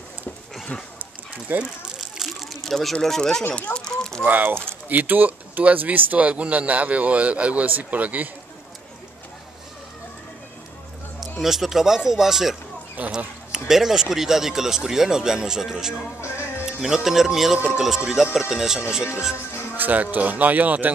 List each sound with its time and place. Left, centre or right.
1.5 s speech: right
2.0 s a sound: centre
2.6 s speech: centre
3.7 s a sound: centre
4.2 s speech: right
11.1 s speech: centre
13.0 s speech: right
13.5 s speech: centre
16.2 s music: left
16.6 s speech: centre
19.8 s speech: right